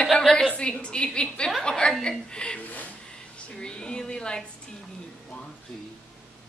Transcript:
Never seen TV before. She really likes TV. Why?